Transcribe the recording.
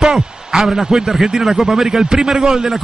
Abre la cuenta Argentina en la Copa América, el primer gol de la